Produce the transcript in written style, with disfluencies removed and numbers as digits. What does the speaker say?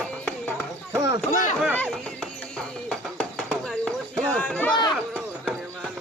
મારી હોશિયાર.